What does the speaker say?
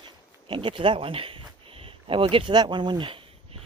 Can't get to that one. I will get to that one when